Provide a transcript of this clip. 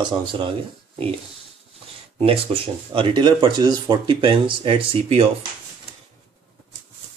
Answer आ गया ये। Next question, a retailer purchases 40 pens at CP of।